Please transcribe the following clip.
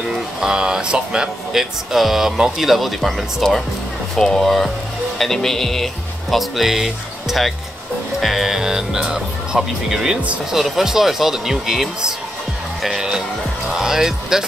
Sofmap. It's a multi-level department store for anime, cosplay, tech, and hobby figurines. So the first floor is all the new games, and there's